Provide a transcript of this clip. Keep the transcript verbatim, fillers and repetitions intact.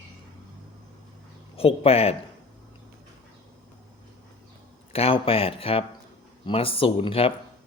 หกแปด เก้าแปด ครับ มาศูนย์ครับ